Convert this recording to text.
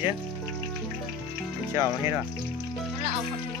Chứ. Chưa nó hết rồi. Nó là.